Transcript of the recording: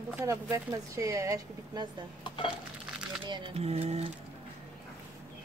Bu sene bu bekmez şeye eşki bitmez de. Yemeğine. He.